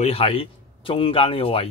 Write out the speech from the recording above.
會喺中間呢個位。